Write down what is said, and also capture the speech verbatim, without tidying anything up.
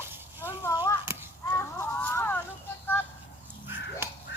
มันบอกว่าเออขอลูกจะกด